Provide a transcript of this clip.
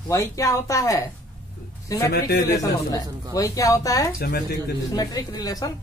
वही क्या होता है? सिमेट्रिक रिलेशन होता है। वही क्या होता है? Symmetric relation.